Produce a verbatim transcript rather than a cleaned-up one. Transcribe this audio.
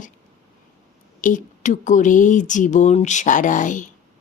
একটু করেই জীবন সারায়।